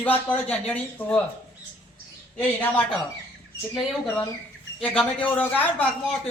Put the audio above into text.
જીવાત પડે ઝંઝણી. હોવે. એ એના માટે. એટલે એવું કરવાનું. એ ગમે તેવો રોગ આવે ને પાકમાં તો.